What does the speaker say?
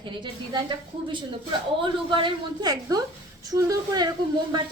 এটার ডিজাইনটা খুবই সুন্দর, পুরো অল ওভারের মধ্যে একদম সুন্দর করে এরকম মোমবাতি।